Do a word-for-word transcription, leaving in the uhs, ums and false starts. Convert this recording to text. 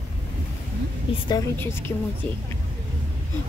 Исторический музей.